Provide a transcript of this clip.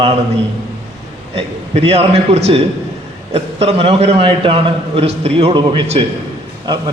നീ. പെരിയാറിനെ കുറിച്ച് എത്ര മനോഹരമായിട്ടാണ് ഒരു സ്ത്രീയോട് ഉപമിച്ച്.